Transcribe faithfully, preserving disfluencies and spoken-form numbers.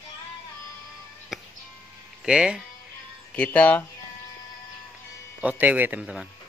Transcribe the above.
Oke, kita O T W teman-teman.